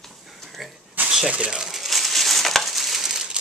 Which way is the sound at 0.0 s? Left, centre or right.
Centre.